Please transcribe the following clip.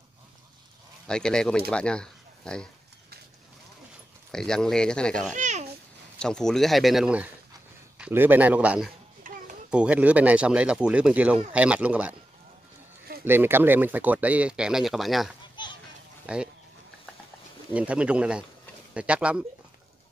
Đấy, cây lê của mình các bạn nha. Đây. Phải giăng lê như thế này các bạn. Xong phủ lưới hai bên này luôn này. Lưới bên này luôn các bạn. Phủ hết lưới bên này xong đấy là phủ lưới bên kia luôn, hai mặt luôn các bạn. Lê mình cắm lê mình phải cột đấy kèm đây nha các bạn nha. Đấy. Nhìn thấy mình rung này này, là chắc lắm.